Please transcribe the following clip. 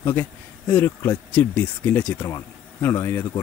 Okay, ഇതൊരു clutch ഡിസ്കിന്റെ ചിത്രമാണ്. കണ്ടോ, അതിനകത്ത്.